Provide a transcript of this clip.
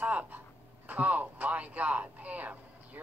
Up. Oh my God, Pam.